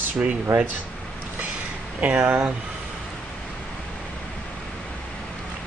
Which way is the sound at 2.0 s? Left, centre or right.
Centre.